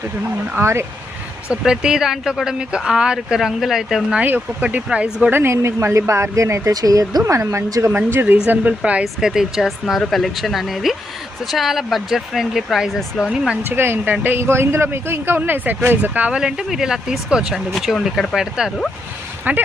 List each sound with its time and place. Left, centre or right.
0.6 s a man's voice: right
1.6 s speech: centre
4.2 s speech: right
4.9 s speech: centre
5.3 s speech: right
7.9 s a man's voice: right
8.4 s speech: right; by 13.2 s centre
13.7 s a man's voice: right; by 18.4 s centre
19.5 s speech: right